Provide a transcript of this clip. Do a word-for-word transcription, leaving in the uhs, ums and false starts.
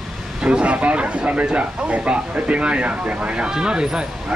剩三包尔，啥物食？五百，彼顶仔赢，两个赢。这马袂使。